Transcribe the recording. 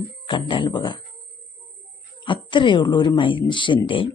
കണ്ടാൽ വക. അത്രയേ ഉള്ളൂ ഒരു മനുഷ്യന്റെ.